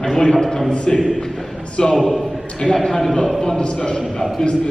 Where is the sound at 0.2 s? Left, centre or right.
Left.